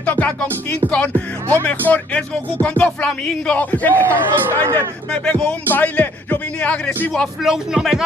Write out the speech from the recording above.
Toca con King Kong, o mejor es Goku con Doflamingo. Que me están container, me pego un baile. Yo vine agresivo a flows, no me.